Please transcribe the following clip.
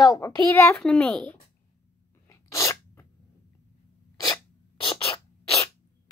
So repeat after me.